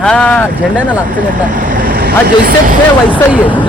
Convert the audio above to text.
हा झेंडा आहे ना, लास्टचा झेंडा, हा जैसे थे वैसा ही है.